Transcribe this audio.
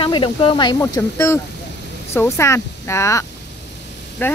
Trang bị động cơ máy 1.4, số sàn. Đó. Đời.